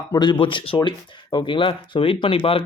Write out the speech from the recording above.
முடிஞ்சு போச்சு சோலி. ஓகேங்களா? ஸோ வெயிட் பண்ணி பாருங்க.